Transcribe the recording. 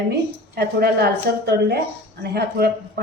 मी ह्या थोड्या लालसर तळल्या आणि ह्या थोड्या.